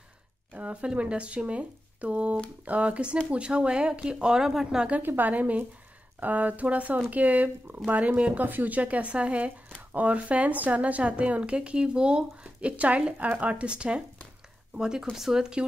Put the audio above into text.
Film industry में। तो किसी ने पूछा हुआ है कि औरा भटनागर के बारे में थोड़ा सा उनके बारे में, उनका फ्यूचर कैसा है, और फैंस जानना चाहते हैं उनके कि वो एक चाइल्ड आर्टिस्ट हैं, बहुत ही खूबसूरत क्यूट।